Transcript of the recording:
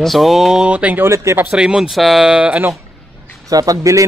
So, thank you ulit kay Pops Raymond sa ano, sa pagbili.